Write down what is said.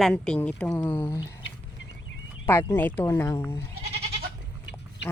Planting itong part na ito ng.